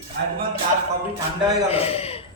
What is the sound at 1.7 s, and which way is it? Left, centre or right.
Speech, left.